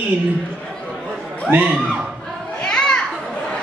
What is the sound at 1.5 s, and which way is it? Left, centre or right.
Speech, right.